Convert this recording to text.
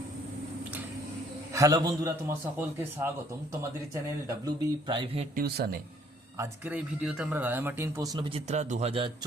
Hello বন্ধুরা, তোমার সকলকে স্বাগতম তোমাদের channel WB private টিউশনে। আজকের এই ভিডিওতে আমরা রায়মার্টিন প্রশ্নবিচিত্রা 2000।